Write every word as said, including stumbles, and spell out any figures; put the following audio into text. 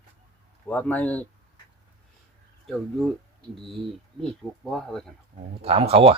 ผัวใหม่เจ้าอยู่ดีมีสุขบ่ว่าซั่น โอ้ถามเขาอ่ะ